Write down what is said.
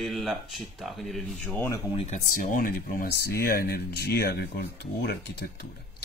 Della città, quindi religione, comunicazione, diplomazia, energia, agricoltura, architettura.